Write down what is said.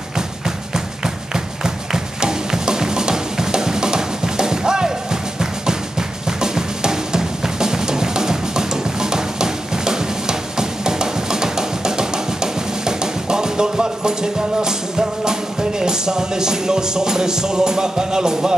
Cuando el barco llega a la ciudad, las mujeres salen y los hombres solo bajan a los bares.